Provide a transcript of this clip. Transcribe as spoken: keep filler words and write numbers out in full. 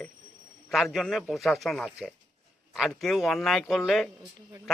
তার জন্যে প্রশাসন আছে, আর কেউ অন্যায় করলে।